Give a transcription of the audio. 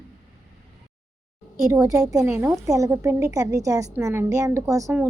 ఈరోజైతే నేను తెలగపిండి కర్రీ చేస్తున్నానండి. అందుకోసం.